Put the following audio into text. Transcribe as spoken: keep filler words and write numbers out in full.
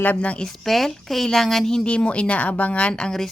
Lab ng spell, kailangan hindi mo inaabangan ang